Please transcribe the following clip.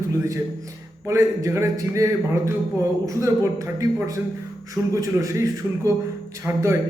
তুলে দিয়েছে। ফলে যেখানে চীনে ভারতীয় ওষুধের ওপর 30% শুল্ক ছিল, সেই শুল্ক ছাড় দেয়।